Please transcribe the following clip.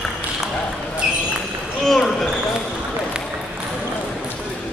Kurde.